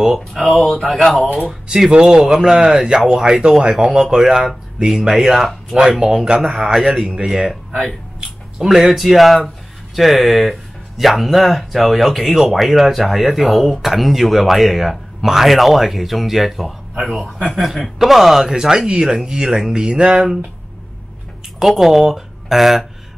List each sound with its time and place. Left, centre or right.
0.3 s speech: centre
1.1 s speech: left
1.4 s speech: centre
5.8 s speech: centre
21.5 s speech: centre